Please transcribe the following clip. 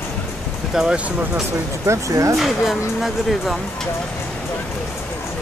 Pytałaś, czy można swoim jeepem przyjechać? Nie wiem, nagrywam.